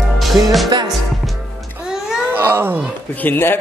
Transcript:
Clean it up fast. Oh, we can never.